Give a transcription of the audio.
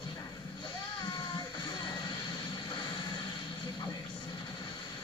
Take this.